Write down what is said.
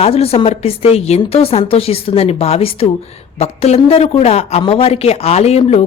గాజులు సమర్పిస్తే ఎంతో సంతోషిస్తుందని భావిస్తూ భక్తులందరూ కూడా అమ్మవారికి ఆలయంలో.